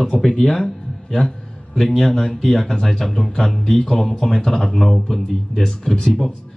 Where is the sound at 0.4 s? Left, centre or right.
Centre.